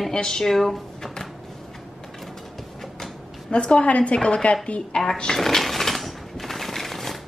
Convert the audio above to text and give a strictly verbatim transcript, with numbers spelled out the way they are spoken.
Issue. Let's go ahead and take a look at the actions.